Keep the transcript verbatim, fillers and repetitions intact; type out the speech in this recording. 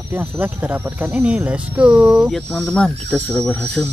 Yang sudah kita dapatkan ini. Let's go. Ya teman-teman, kita sudah berhasil.